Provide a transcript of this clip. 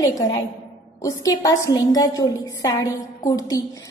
लेकर आई। उसके पास लहंगा चोली, साड़ी, कुर्ती।